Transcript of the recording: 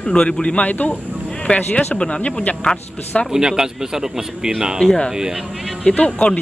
2005 itu PSIS sebenarnya punya kans besar. Punya kans besar untuk masuk final. Iya. Itu kondisi.